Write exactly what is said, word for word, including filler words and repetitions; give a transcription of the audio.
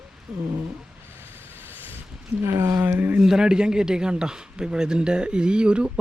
ഉം. ആ, ഇന്ധനം അടിക്കാൻ കയറ്റിയേക്കാണ് കേട്ടോ. അപ്പോൾ ഇവിടെ ഇതിന്റെ ഈ ഒരു.